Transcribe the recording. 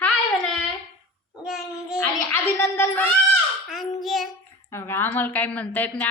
हाय म्हणा आणि अभिनंदन म्हण. बघा, आम्हाला काय म्हणता येत नाही.